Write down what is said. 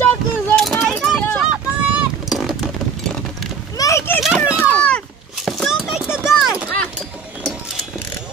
Chocolate! Make it survive! Don't make the die!